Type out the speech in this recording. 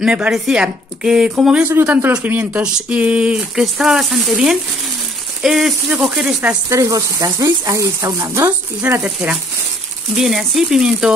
Me parecía que como había subido tanto los pimientos y que estaba bastante bien, he decidido coger estas tres bolsitas, ¿veis? Ahí está una, dos y esta es la tercera. Viene así, pimiento.